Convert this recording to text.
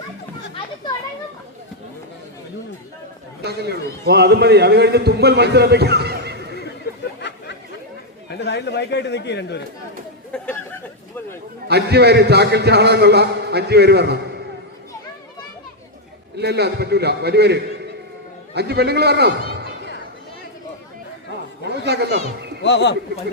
ഓ, അത് മതി. അത് കഴിഞ്ഞ് തുമ്മൽ മത്സരത്തേക്ക്. എന്റെ സൈഡിൽ ബൈക്കായിട്ട് നിൽക്കുക രണ്ടുപേരും. അഞ്ചു പേര് ചാക്കിൽ ചാടാന്നുള്ള അഞ്ചു പേര് വരണം. ഇല്ല ഇല്ല, അത് പറ്റൂല. വലിയവര് അഞ്ച് പെണ്ണുങ്ങൾ വരണം. മുളക് ചാക്കെന്താ? വാ വാ.